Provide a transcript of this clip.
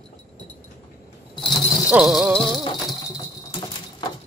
Oh.